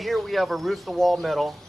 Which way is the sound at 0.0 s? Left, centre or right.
Centre.